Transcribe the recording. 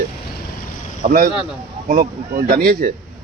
আপনার কোনো জানিয়েছে?